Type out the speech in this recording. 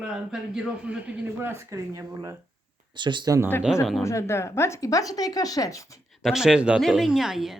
Передірок вже тоді не була, скриня була. Так Шерстяна, да, вона? уже, да. І бачите, яка шерсть? Вона Так шерсть, да, не линяє.